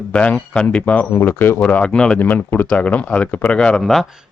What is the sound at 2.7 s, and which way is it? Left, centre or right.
Speech, centre.